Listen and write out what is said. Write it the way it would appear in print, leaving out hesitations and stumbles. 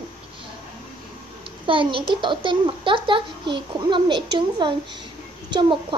Và những cái tổ tinh mặt đất đó thì khủng long đẻ trứng vào trong một khoảng.